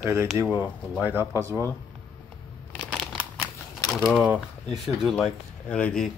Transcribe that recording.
LED will light up as well. Although if you do like LED